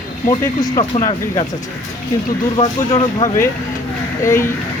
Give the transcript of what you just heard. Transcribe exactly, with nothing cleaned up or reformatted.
মোট একুশ লক্ষ নারকেল গাছ আছে, কিন্তু দুর্ভাগ্যজনকভাবে এই।